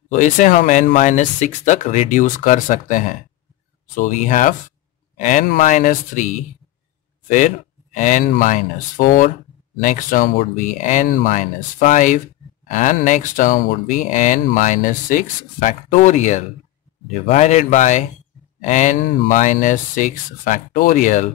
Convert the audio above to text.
तो इसे हम n minus 6 तक reduce कर सकते हैं। So we have n minus 3, फिर n minus 4, next term would be n minus 5 and next term would be n minus 6 factorial divided by n minus 6 factorial.